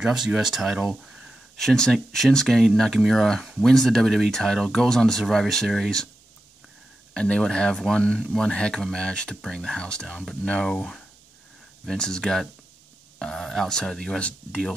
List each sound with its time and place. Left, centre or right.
0.0 s speech: centre
1.6 s speech: centre
7.2 s speech: centre
10.7 s speech: centre